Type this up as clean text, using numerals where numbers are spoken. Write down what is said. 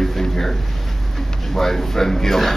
Everything here. My friend Gail.